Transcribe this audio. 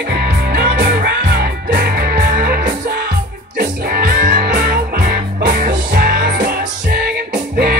Another round, take another song, just a mile, but the walls were shaking.